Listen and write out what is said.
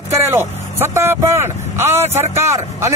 કરેલો, છતાં પણ આ સરકાર અને